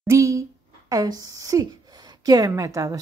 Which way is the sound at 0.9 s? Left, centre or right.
Right.